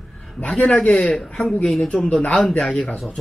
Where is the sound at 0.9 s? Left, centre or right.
Centre.